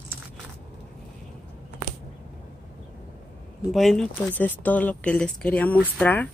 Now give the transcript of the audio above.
Bueno, pues es todo lo que les quería mostrar.